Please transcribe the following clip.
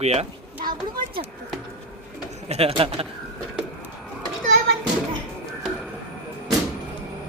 बघूया. घाबरू पण शकतो. मी तुला पण करणार.